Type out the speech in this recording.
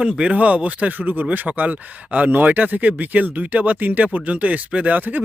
বের হওয়া অবস্থায় শুরু করবে সকাল 9টা থেকে বিকেল 2টা বা 3টা পর্যন্ত স্প্রে দেওয়া থাকে।